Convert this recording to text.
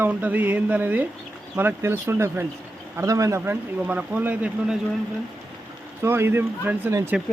ఉంటుంది ఏందనేది మనకు తెలుస్తుండే ఫ్రెండ్స్. అర్థమైందా ఫ్రెండ్స్? ఇగో మన కోళ్ళు అయితే ఎట్లున్నాయి చూడండి ఫ్రెండ్స్. సో ఇది ఫ్రెండ్స్ నేను చెప్పే.